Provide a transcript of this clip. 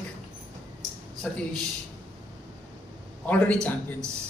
Satish, already champions.